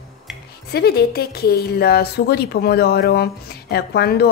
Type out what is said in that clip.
Se vedete che il sugo di pomodoro quando